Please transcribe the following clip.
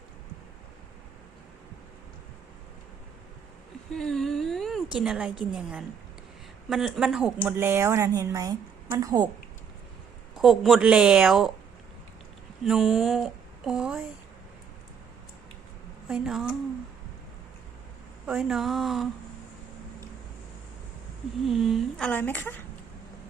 กินอะไรกินอย่างนั้น มันหกหมดแล้วนั่นเห็นไหม มันหก หกหมดแล้ว หนู โอ้ย โอ้ยเนาะ โอ้ยเนาะ อร่อยไหมคะ?